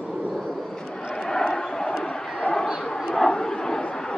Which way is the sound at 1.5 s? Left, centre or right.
Centre.